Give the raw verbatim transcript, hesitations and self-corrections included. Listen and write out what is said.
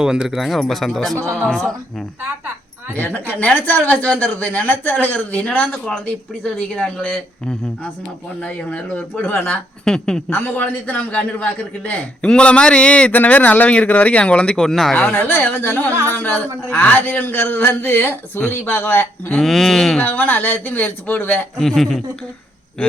வந்திருக்கிறாங்க, ரொம்ப சந்தோஷம். எனக்கு நினைச்சாலும் பஸ் வந்துடுறது, நினைச்சாலுங்கிறது என்னடா அந்த குழந்தை இப்படி சொல்லிக்கிறாங்களே, நாசமா பொண்ணா இவன் நல்ல ஒரு போடுவானா, நம்ம குழந்தைத்த நம்ம கண்ணு பாக்குறதுக்குல்ல. உங்களை மாதிரி இத்தனை பேர் நல்லவங்க இருக்கிற வரைக்கும் என் குழந்தைக்கு ஒன்றும் ஆகாது. அவனெல்லாம் எவன் சொன்னா ஒண்ணும் பண்றாது. ஆதிரன்கிறது வந்து சூரிய பகவான், சூரிய பகவான் எல்லாத்தையும் எரிச்சு போடுவேன்.